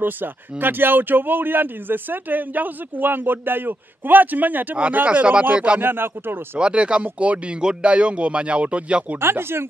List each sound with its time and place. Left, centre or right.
0.0 s speech: right
5.0 s speech: right
5.8 s speech: right
6.6 s speech: right
9.2 s speech: right